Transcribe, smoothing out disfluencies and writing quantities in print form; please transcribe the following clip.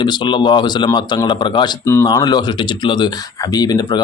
നബി സല്ലല്ലാഹു അലൈഹി വസല്ലമ തങ്ങളുടെ പ്രകാശത്തിൽ നിന്നാണല്ലോ സൃഷ്ടിച്ചിട്ടുള്ളത്. ഹബീബിന്റെ.